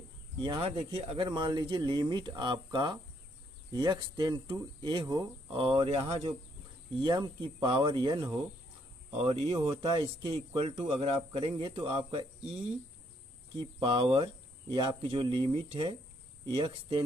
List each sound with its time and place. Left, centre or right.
0.4 s speech: right